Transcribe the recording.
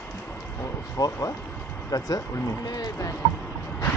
What? That's it? What do you mean? No, Berlin.